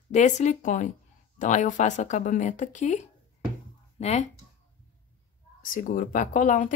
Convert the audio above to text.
de silicone. Então, aí eu faço o acabamento aqui, né? Seguro pra colar um